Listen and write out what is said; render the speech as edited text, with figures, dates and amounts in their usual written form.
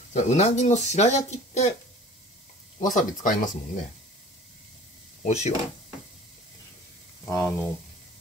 うなぎの白焼きって、わさび使いますもんね。美味しいわ。